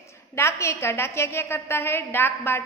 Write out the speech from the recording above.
डाकिया क्या करता है? डाक।